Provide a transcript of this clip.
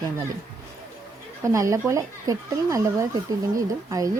മതി. അപ്പോൾ നല്ലപോലെ കെട്ടൽ നല്ലപോലെ കെട്ടിയില്ലെങ്കിൽ ഇതും അഴിഞ്ഞ്.